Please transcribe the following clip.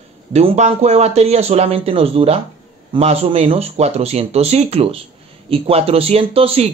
De un banco de batería solamente nos dura más o menos 400 ciclos. Y 400 ciclos.